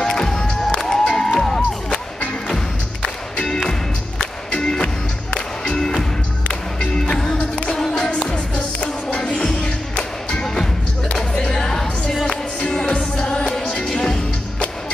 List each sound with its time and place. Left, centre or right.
0.0 s cheering: centre
0.7 s a sound: centre
1.4 s music: centre
3.4 s music: centre; by 10.4 s left
10.4 s music: centre
12.8 s music: left